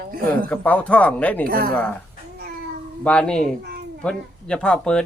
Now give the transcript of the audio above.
เออ กระเป๋าทองได้นี่ เพิ่นว่า บาดนี้เพิ่นอย่าพาเปิด